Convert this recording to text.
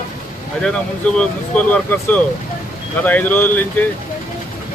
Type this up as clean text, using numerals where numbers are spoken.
అదేవిధంగా municipal workers గత 5 రోజుల నుంచి.